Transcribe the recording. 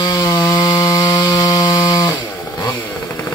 (no speech)